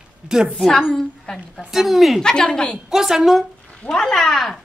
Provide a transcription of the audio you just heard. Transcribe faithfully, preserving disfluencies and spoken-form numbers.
Debbo. Sam, kanjum ka sam. Timmi. Timmi. Ko sannu? Wala.